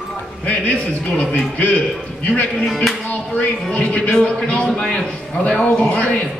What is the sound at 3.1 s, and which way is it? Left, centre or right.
A man's voice, left.